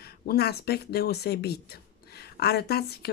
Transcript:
Un aspect deosebit. Arătați că